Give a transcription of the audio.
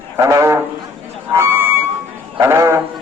Hello, hello.